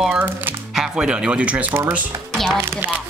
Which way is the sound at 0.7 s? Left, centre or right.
Centre.